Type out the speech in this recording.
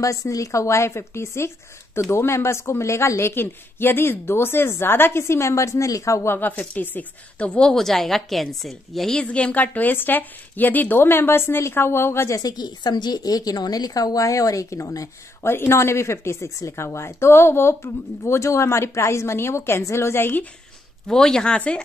Members ने लिखा हुआ है 56 तो दो मेंबर्स को मिलेगा, लेकिन यदि दो से ज्यादा किसी मेंबर्स ने लिखा हुआ होगा 56 तो वो हो जाएगा कैंसिल। यही इस गेम का ट्विस्ट है। यदि दो मेंबर्स ने लिखा हुआ होगा, जैसे कि समझिए एक इन्होंने लिखा हुआ है और एक इन्होंने, और इन्होंने भी 56 लिखा हुआ है, तो वो जो हमारी प्राइज मनी है वो कैंसिल हो जाएगी, वो यहाँ से।